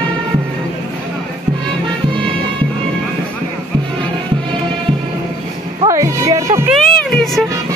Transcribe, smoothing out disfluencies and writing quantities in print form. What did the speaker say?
Oh, they are talking this.